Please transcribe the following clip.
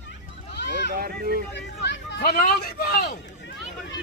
Mooi Werno. Gaan haal die bal.